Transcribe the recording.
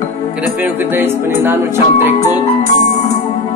Că refrenul cântă până în anul ce am trecut.